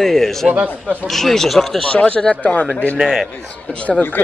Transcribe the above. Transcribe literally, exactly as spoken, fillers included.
Ears. Well, that's, that's what Jesus, look at the size of that diamond in there. Just have a